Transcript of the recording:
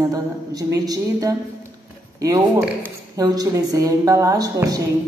De medida, eu reutilizei a embalagem, que eu achei.